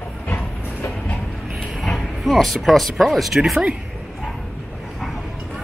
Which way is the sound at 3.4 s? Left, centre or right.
Centre.